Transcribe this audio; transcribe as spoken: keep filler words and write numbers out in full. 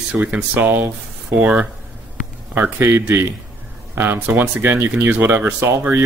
So we can solve for our K D. Um, so once again, you can use whatever solver you